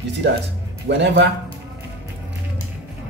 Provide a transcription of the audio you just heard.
You see that whenever